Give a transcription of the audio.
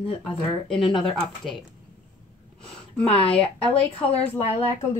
In another update. My LA Colors Lilac